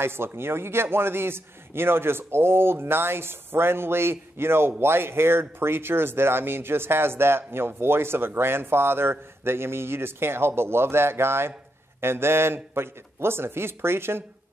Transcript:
Nice looking. You get one of these, just old, nice, friendly, white-haired preachers that, I mean, just has that, voice of a grandfather that, I mean, you just can't help but love that guy. And then, but listen, if he's preaching,